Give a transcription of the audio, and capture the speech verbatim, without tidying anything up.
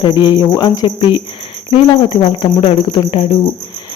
Ready అయ్యావు అని చెప్పి లీలావతి వాళ్ళ తమ్ముడు అడుగుతుంటాడు.